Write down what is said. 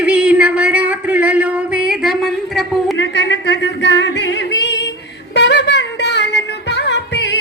నవరాత్రులలో వేద మంత్ర పూర్ణ కనక దుర్గాదేవి భవబంధాలను బాపే.